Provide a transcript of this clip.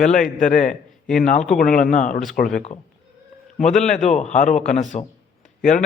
ಇವೆಲ್ಲ ಇದ್ದರೆ ಈ ನಾಲ್ಕು ಗುಣಗಳನ್ನು ರೂಢಿಸ್ಕೊಳ್ಬೇಕು. ಮೊದಲನೇದು ಹಾರುವ ಕನಸು. ಎರಡನೇ.